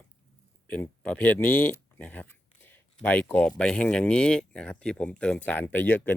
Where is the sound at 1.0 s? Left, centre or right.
Centre.